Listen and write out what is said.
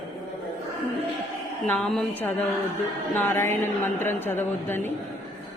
నామం చదవద్దు, నారాయణుని మంత్రం చదవద్దని.